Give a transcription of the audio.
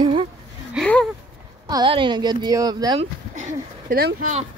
Oh, that ain't a good view of them. To them? Huh.